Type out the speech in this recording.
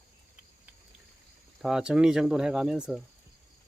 다 정리정돈 해가면서.